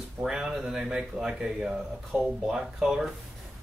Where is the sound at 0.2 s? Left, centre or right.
Centre.